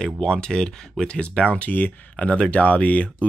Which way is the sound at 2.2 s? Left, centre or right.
Left.